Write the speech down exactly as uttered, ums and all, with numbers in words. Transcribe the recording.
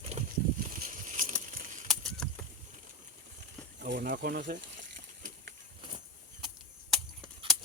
આવો નાખવાનો છે.